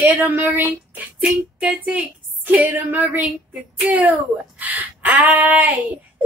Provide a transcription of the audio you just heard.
Skidamarink-a-dink-a-dink, skidamarink-a-doo. I